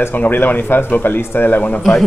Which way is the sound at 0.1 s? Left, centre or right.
Left.